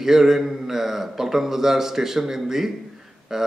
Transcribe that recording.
Here in Paltan Bazar station in the